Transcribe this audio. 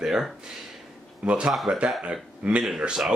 there. And we'll talk about that in a minute or so.